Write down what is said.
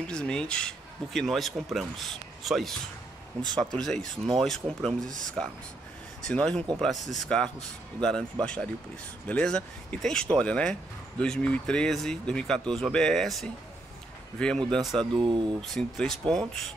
Simplesmente porque nós compramos. Só isso. Um dos fatores é isso. Nós compramos esses carros. Se nós não comprássemos esses carros, eu garanto que baixaria o preço. Beleza? E tem história, né? 2013, 2014 o ABS. Veio a mudança do cinto 3 pontos.